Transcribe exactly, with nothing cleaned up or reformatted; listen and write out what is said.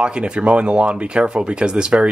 If you're mowing the lawn, be careful because this very